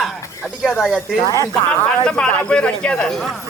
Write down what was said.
அடிக்காதாயா? அம்மா, பண்டம் பாழா போயிரு, அடிக்காத.